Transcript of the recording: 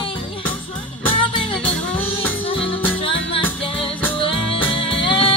My baby can hold me tight enough to drive my cares away.